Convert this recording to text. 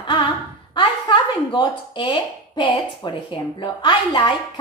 A. I haven't got a pet, por ejemplo. I like.